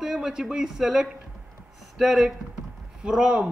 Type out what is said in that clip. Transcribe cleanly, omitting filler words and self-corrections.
یم چې به select asterisk from.